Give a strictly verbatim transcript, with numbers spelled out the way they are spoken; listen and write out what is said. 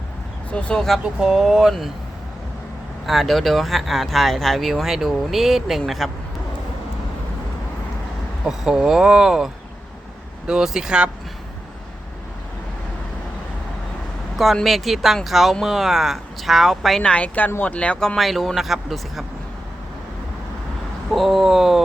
สู้ๆครับทุกคน อ่าเดี๋ยวเดี๋ยวอ่าถ่ายถ่ายวิวให้ดูนิดหนึ่งนะครับ โอ้โห ดูสิครับ ก้อนเมฆที่ตั้งเขาเมื่อเช้าไปไหนกันหมดแล้วก็ไม่รู้นะครับ ดูสิครับ โอ้